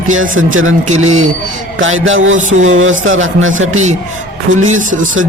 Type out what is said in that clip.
संचलन केले. कायदा व सुव्यवस्था राखण्यासाठी पोलीस सज्ज.